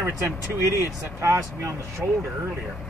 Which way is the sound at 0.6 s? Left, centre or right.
Right.